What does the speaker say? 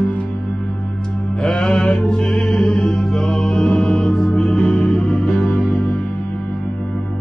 At Jesus' feet.